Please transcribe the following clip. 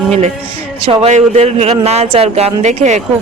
মিলে। সবাই ওদের নাচ আর গান দেখে খুব।